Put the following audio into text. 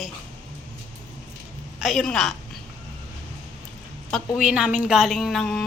Ayun nga. Pag uwi namin galing ng